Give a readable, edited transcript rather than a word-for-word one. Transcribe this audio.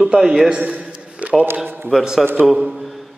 Tutaj jest od wersetu